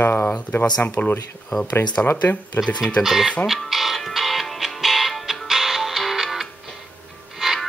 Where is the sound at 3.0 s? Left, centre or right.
Centre.